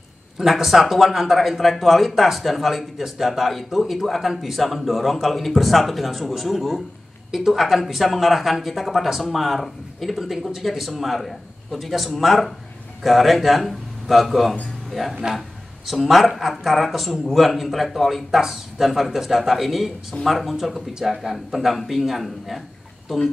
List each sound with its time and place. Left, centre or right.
0.4 s speech: centre